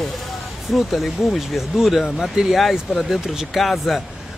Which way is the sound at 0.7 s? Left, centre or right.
Centre.